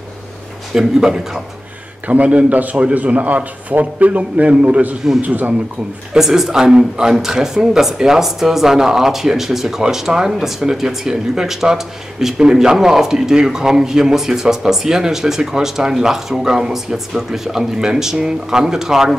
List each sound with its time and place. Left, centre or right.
0.7 s speech: centre
2.0 s a man's voice: right
6.1 s speech: centre